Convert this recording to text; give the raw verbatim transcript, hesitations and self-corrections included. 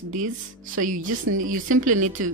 This, so you just you simply need to.